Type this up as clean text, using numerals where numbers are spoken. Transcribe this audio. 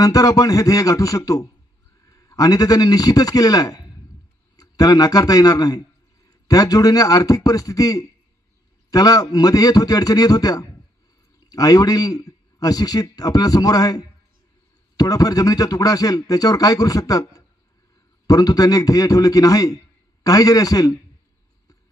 नंतर आपण हे ध्येय गाठू शकतो आणि ते त्यांनी निश्चितच केलेलं आहे, त्याला नाकारता येणार नाही. त्याच जोडीने आर्थिक परिस्थिती त्याला मध्ये येत होती, अडचणी येत होत्या. आईवडील अशिक्षित आपल्या समोर आहे, थोडाफार जमिनीचा तुकडा असेल त्याच्यावर काय करू शकतात, परंतु त्यांनी एक ध्येय ठेवलं की नाही, काही जरी असेल.